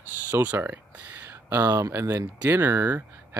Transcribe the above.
So sorry. And then dinner.